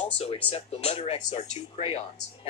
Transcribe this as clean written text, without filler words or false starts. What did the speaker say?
Also accept the letter X are two crayons.